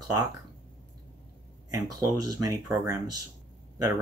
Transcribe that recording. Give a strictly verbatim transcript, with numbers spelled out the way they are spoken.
Clock and close as many programs that are